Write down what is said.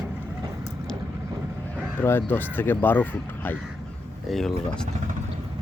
প্রায় 10 থেকে 12 foot high. এই হলো রাস্তা।